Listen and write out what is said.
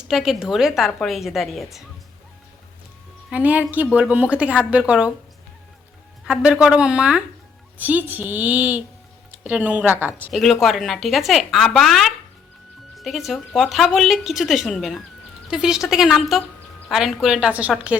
টাকে ধরে তারপরে এই যে দাঁড়িয়ে আছে। মানে আর কি বলবো, মুখে থেকে হাত বের করো, হাত বের করো মাম্মা। ছি ছি, এটা নোংরা কাজ, এগুলো করে না, ঠিক আছে? আবার দেখেছো, কথা বললে কিছুতে শুনবে না। তুই ফ্রিজটা থেকে নাম তো, কারেন্ট কুরেন্ট আছে, শর্ট খেয়ে।